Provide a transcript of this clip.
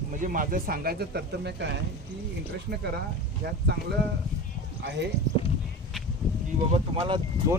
म्हणजे माझं सांगायचं तारतम्य काय आहे की इंटरेस्ट न करा, ह्यात चांगलं आहे की बाबा तुम्हाला दोन.